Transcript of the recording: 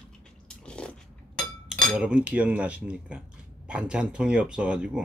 여러분 기억나십니까? 반찬통이 없어가지고.